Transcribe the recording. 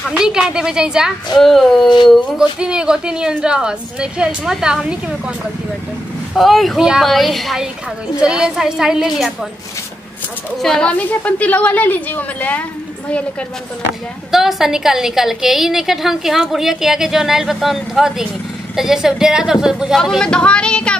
हमनी काहे देबे जाई जा? ओ। गोती नहीं गोती नियन रहस नहीं खेल मत, हमनी के में कौन गलती बाटे? ओय हो माई। बियाह भइल, भाई खा गइल। चल ले साड़ी साड़ी ले लिया अपन। मम्मी जी अपन तिलौआ ले लीजिए, वो में ले भैया लेकर बन तो ले। 10 निकाल निकाल के ई नहीं के ढंग के। हाँ, बुढ़िया के आगे जौन आइल बा तौन ध दी, त जैसे डेरा तर से बुझा। अब में धरे के का।